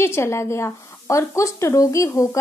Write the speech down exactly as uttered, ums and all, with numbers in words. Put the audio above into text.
चला गया और कुष्ठ रोगी होकर।